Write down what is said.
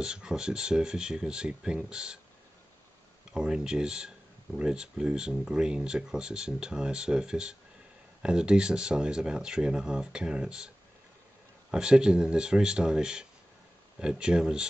Across its surface you can see pinks, oranges, reds, blues and greens across its entire surface, and a decent size, about 3.5 carats. I've set it in this very stylish German